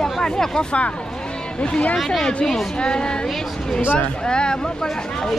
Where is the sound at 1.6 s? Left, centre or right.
Left.